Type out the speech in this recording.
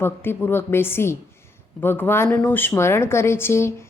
ભક્તિપૂર્વક બેસી ભગવાનનું સ્મરણ કરે છે.